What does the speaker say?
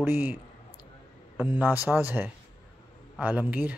थोड़ी नासाज़ है आलमगीर।